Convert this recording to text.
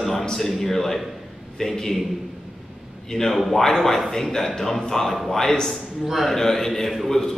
I'm sitting here like thinking, you know, why do I think that dumb thought? Like, why is, you know, and if it was